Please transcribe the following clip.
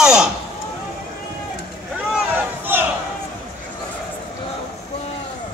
Слава!